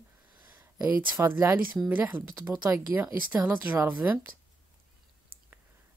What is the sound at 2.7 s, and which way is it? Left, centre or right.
Speech, right.